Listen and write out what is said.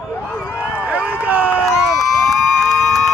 Here we go!